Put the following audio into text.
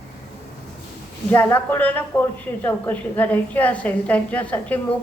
ज्याला कोणाला कोर्सची चौकशी करायची असेल त्यांच्यासाठी.